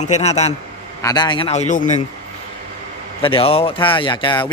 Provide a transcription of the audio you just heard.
Test 5 ตันได้งั้นเอาอีกลูกหนึ่ง แล้วเดี๋ยวถ้าอยากจะ